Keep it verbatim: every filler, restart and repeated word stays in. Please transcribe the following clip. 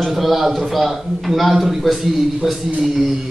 Tra l'altro fra un altro di questi, di questi.